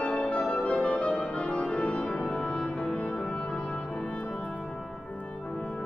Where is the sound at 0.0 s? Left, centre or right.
Left.